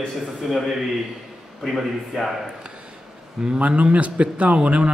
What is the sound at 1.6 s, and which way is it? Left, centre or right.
Speech, centre.